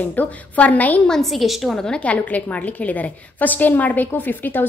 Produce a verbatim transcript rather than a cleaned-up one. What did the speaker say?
For nine ಮಂತ್ಸಿಗೆ ಎಷ್ಟು ಅನ್ನೋದನ್ನ calculate ಮಾಡ್ಲಿಕ್ಕೆ ಹೇಳಿದ್ದಾರೆ. ಫಸ್ಟ್ ಏನು ಮಾಡಬೇಕು? ಫಿಫ್ಟಿ.